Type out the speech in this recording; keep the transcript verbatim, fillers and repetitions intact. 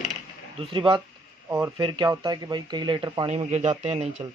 दूसरी बात, और फिर क्या होता है कि भाई कई लाइटर पानी में गिर जाते हैं, नहीं चलते।